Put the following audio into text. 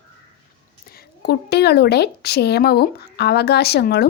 കുട്ടികളുടെ ക്ഷേമവും അവകാശങ്ങളും.